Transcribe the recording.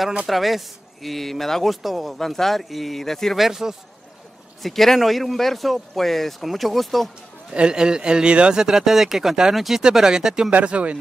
Otra vez y me da gusto danzar y decir versos. Si quieren oír un verso, pues con mucho gusto. El video se trata de que contaran un chiste, pero aviéntate un verso, güey.